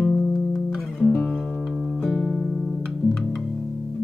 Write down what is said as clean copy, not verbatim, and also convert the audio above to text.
(no speech)